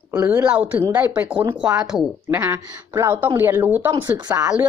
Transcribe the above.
หรือเราถึงได้ไปค้นคว้าถูกนะคะเราต้องเรียนรู้ต้องศึกษาเรื่อง